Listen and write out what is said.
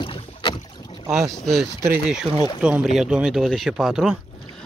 Astăzi, 31 octombrie 2024.